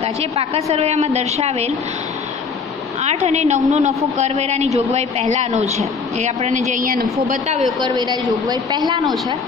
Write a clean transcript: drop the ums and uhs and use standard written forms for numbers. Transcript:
છે. પાકા સરવૈયામાં દર્શાવેલ 8 અને 9નો નફો કરવેરાની જોગવાઈ પહેલાંનો છે. એ આપણને જે અહીંયા નફો બતાવ્યો, કરવેરાની જોગવાઈ પહેલાંનો છે.